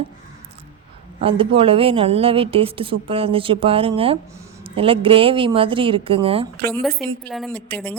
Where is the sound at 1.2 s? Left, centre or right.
Centre.